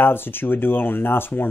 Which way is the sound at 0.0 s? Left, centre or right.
Left.